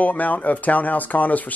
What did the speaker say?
Amount of townhouse condos for